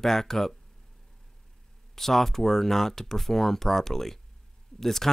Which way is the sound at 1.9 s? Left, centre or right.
Centre.